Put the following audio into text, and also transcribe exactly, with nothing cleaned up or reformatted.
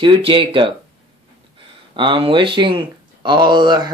To Jacob, I'm wishing all the